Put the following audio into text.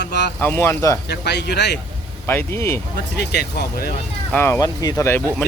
บ่ เอาม่วนตัว อยากไปอีกอยู่ได้ ไปที่ มันสิมีแก่งข้อมือได้มั้ย วันที่เท่าไหร่บุมัน